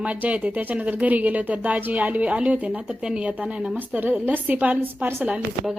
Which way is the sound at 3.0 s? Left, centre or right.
Right.